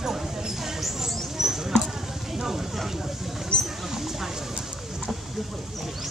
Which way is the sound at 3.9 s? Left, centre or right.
Centre.